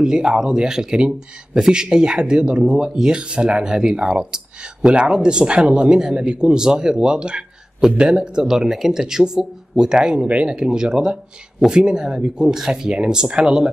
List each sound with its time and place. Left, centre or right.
0.0 s speech: centre